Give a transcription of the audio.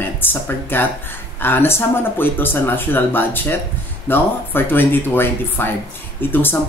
Sapagkat nasama na po ito sa national budget, no, for 2025. Itong